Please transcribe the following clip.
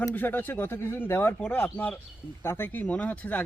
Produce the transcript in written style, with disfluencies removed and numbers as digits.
এখন বিষয়টা হচ্ছে গত কিছুদিন দেওয়ার পরে আপনার তাতে কি মনে হচ্ছে যে?